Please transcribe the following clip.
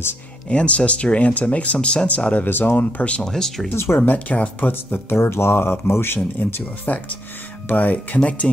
Ancestor and to make some sense out of his own personal history. This is where Metcalf puts the third law of motion into effect by connecting.